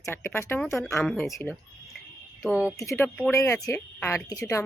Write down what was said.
4টে 5টা মতন আম হয়েছিল। তো কিছুটা পড়ে গেছে আর কিছুটা।